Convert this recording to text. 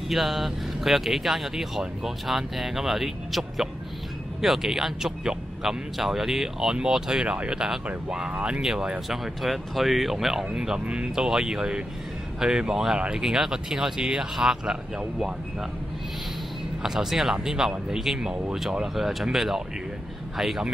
啦，佢有幾間嗰啲韓國餐廳，咁啊有啲足浴，呢有幾間足浴，咁就有啲按摩推拿。如果大家過嚟玩嘅話，又想去推一推、拱一拱，咁都可以去望下嗱。你見而家個天開始黑啦，有雲啦。啊，頭先嘅藍天白雲就已經冇咗啦，佢係準備落雨，係咁。